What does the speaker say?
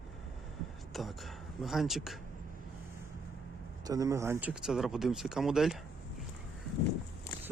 Так, меганчик. Це не меганчик, це зараз подивимося, яка модель.